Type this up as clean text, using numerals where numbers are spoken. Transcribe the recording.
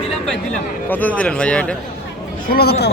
কত দিলেন ভাইয়া এটা? 16,000 টাকা।